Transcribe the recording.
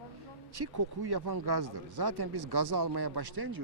Ki kokuyu yapan gazdır. Zaten biz gazı almaya başlayınca